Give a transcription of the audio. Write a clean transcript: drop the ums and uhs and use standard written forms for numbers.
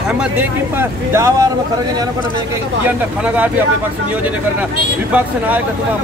හැම දෙයකින්ම ජාවාරම කරගෙන යනකොට මේකෙන් කියන්න කනගාටුයි අපේ පක්ෂ නියෝජනය කරන විපක්ෂ නායකතුමා.